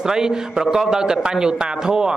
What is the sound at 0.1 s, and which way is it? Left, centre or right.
A man's voice, centre.